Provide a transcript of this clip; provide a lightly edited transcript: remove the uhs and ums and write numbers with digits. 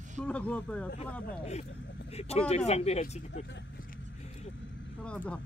졸라 고맙다, 야. 사랑한다. 경쟁 상대야 지금. 사랑한다.